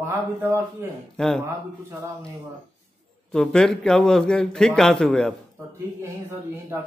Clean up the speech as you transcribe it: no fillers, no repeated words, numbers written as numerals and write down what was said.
वहाँ भी दवा किए, हाँ। वहाँ भी कुछ आराम नहीं हुआ। तो फिर क्या हुआ उसके? ठीक कहाँ से हुए आप? तो ठीक यहीं सर, यहीं।